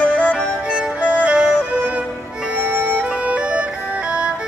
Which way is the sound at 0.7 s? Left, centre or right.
Centre.